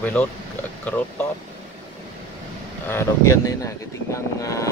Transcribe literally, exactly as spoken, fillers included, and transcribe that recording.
Veloz Cross Top. À, đầu tiên đấy là cái tính năng.